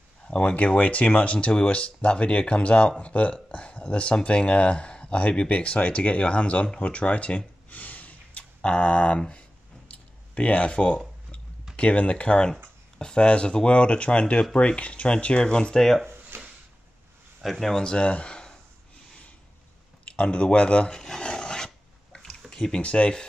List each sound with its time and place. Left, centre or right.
0.3 s speech: left
7.7 s a sound: left
11.7 s speech: left
15.8 s speech: centre
16.3 s drawer open or close: right
17.4 s speech: centre
17.8 s speech: left
20.1 s speech: left
21.0 s filing: left
22.5 s a sound: centre
22.8 s speech: left